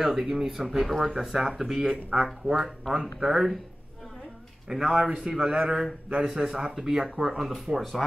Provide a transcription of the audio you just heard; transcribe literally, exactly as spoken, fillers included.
They give me some paperwork that said I have to be at court on the third. And now I receive a letter that it says I have to be at court on the fourth. So I